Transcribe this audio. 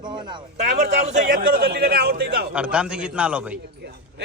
Timer ચાલુ છે, યાદ કરો જલ્દી, નકર આઉટ થઈ જાઓ. અડધામથી ગીત ના લો ભાઈ.